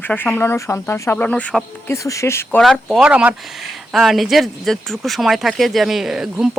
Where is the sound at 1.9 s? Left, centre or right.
Left.